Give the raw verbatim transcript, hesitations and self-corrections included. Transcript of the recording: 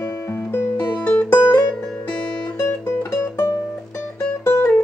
(no speech)